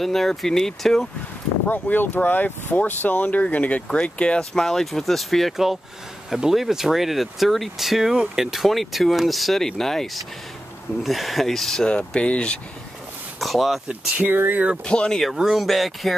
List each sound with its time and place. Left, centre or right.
0.0 s speech: centre
1.7 s speech: left
13.4 s speech: centre
14.2 s speech: right
14.9 s speech: centre
15.3 s speech: centre